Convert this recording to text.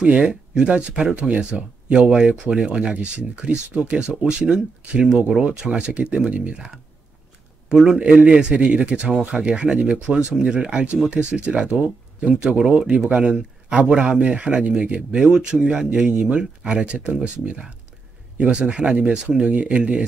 후에 유다 지파를 통해서 여호와의 구원의 언약이신 그리스도께서 오시는 길목으로 정하셨기 때문입니다. 물론 엘리에셀이 이렇게 정확하게 하나님의 구원 섭리를 알지 못했을지라도 영적으로 리브가는 아브라함의 하나님에게 매우 중요한 여인임을 알아챘던 것입니다. 이것은 하나님의 성령이